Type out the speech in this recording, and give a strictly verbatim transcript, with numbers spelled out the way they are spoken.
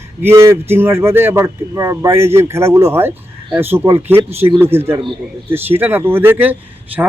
গিয়ে তিন মাস বাদে আবার বাইরে যে খেলাগুলো হয়, সকল খেপ, সেগুলো খেলতে আরম্ভ করবে। তো সেটা না, তোমাদেরকে সারা।